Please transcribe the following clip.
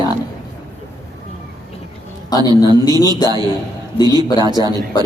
અને નંદિની ગાયે દિલીપ રાજાની.